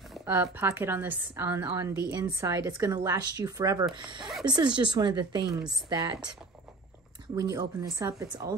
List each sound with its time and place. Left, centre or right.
0.2 s a woman's voice: centre
7.3 s a woman's voice: centre